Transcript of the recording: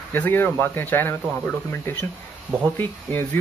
जैसे कि अगर हम बात करें चाइना में, तो वहाँ पर डॉक्यूमेंटेशन बहुत ही